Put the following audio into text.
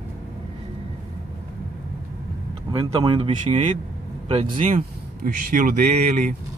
Tá vendo o tamanho do bichinho aí? Prédiozinho? O estilo dele.